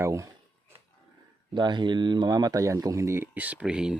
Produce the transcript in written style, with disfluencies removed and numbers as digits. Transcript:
Dahil mamamatayan kung hindi isprayin.